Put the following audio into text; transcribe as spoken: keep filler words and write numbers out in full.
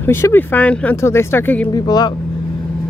We should be fine until they start kicking people out.